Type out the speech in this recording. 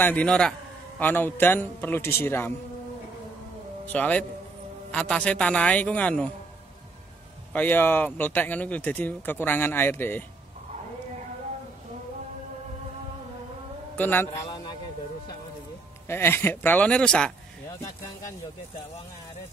Dino rak ana udan perlu disiram. Soalnya atasnya tanah iku nganu. Kaya mlethek ngono iku dadi kekurangan air deh. Ku pralon akeh rusak Mas iki. Pralone rusak. Ya kadang kan yo kedak wong arit.